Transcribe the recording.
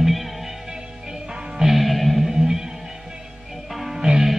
(no speech)